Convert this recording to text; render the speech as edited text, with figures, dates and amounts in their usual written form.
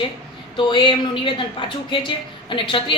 તો એ એમનું નિવેદન પાછું ખેંચે અને ક્ષત્રિય.